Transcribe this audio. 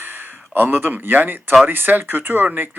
Anladım. Yani tarihsel kötü örnekler.